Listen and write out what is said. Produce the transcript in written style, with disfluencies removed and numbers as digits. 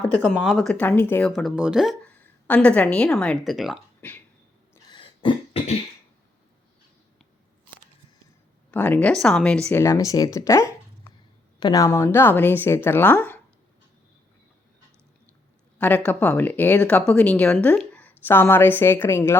ஆப்பத்துக்கு மாவுக்கு தண்ணி தேவைப்படும் போது அந்த தண்ணியை நம்ம எடுத்துக்கலாம். பாருங்கள், சாமை அரிசி எல்லாமே சேர்த்துட்டேன். இப்போ நாம் வந்து அவலையும் சேர்த்துடலாம். அரை கப்பு அவல். ஏது கப்புக்கு நீங்கள் வந்து சாமாரை சேர்க்குறீங்களோ.